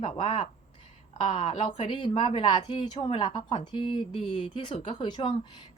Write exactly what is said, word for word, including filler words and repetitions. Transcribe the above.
แบบว่า เราเคยได้ยินว่าเวลาที่ช่วงเวลาพักผ่อนที่ดีที่สุดก็คือช่วง